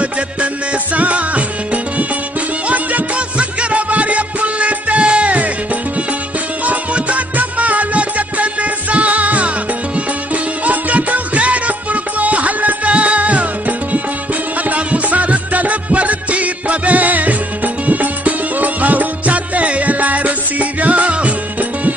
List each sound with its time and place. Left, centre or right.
0.9 s music: right
6.6 s music: right